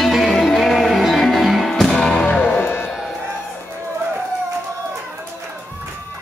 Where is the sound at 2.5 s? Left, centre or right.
Left.